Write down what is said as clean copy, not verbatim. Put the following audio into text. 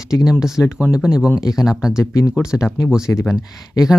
District নেমটা select করে নেবেন এবং এখানে আপনার যে পিনকোড সেটা আপনি বসিয়ে দেবেন। এখানে।